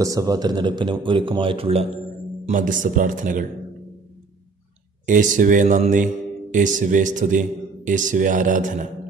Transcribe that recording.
ലോക്സഭാ തെരഞ്ഞെടുപ്പിനും ഒരുക്കമായിട്ടുള്ള മധ്യസ്ഥ പ്രാർത്ഥനകൾ. യേശുവേ നന്ദി, യേശുവേ സ്തുതി, യേശുവേ ആരാധന.